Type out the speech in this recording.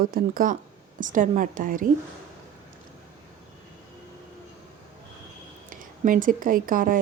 ತನಕ ಸ್ಟರ್ ಮಾಡ್ತಾಯಿರಿ. ಮೆಣಸಿನ್ಕಾಯಿ ಖಾರ.